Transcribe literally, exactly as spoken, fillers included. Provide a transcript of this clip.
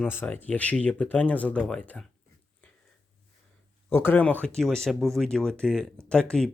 На сайті. Якщо є питання, задавайте. Окремо хотілося б виділити такий.